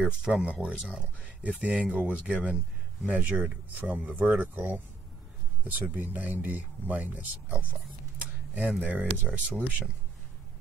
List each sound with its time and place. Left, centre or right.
0.0 s speech: centre
8.7 s speech: right